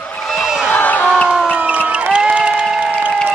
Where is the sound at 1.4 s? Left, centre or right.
Right.